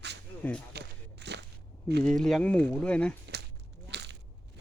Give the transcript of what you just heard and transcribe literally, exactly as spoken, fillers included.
นี่ มีเลี้ยงหมูด้วยนะ